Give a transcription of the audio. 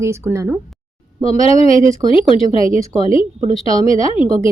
తీసుకున్నాను. బొంబాయి రవ్వను వేసేసుకొని కొంచెం ఫ్రై చేసుకోవాలి. ఇప్పుడు స్టవ్ మీద ఇంకొక